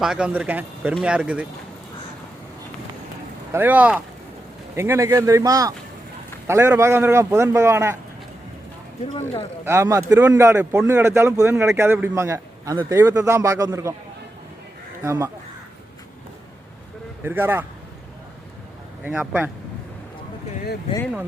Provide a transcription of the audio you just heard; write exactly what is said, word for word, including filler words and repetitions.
பார்க்க வந்திருக்கேன், பெருமையாக இருக்குது. தலைவா எங்கே நிற்கிறேன்னு தெரியுமா? தலைவரை பார்க்க வந்திருக்கோம், புதன் பகவானை. ஆமாம், திருவெண்காடு. பொண்ணு கிடைச்சாலும் புதன் கிடைக்காது அப்படிம்பாங்க. அந்த தெய்வத்தை தான் பார்க்க வந்திருக்கோம். ஆமாம், இருக்காரா எங்கள் அப்பன்? மெயின்.